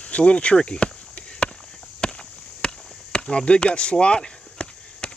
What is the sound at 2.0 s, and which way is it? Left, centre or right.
Chop, left.